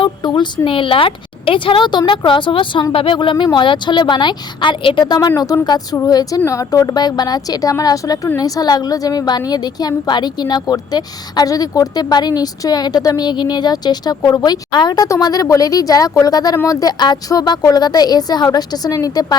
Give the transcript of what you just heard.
Tools nail art. এছাড়াও তোমরা cross over song পাবে, ওগুলো আমি মজার ছলে বানাই। আর এটা তো আমার নতুন কাজ শুরু হয়েছে, টোট ব্যাগ বানাচ্ছি। এটা আমার আসলে একটু নেশা লাগলো যে আমি বানিয়ে দেখি আমি পারি কি না করতে, আর যদি করতে পারি নিশ্চয়ই এটা তো আমি এগিয়ে নিয়ে যাওয়ার চেষ্টা করবোই। আর একটা তোমাদের বলে দিই, যারা কলকাতার মধ্যে আছো বা কলকাতায় এসে হাওড়া স্টেশনে নিতে।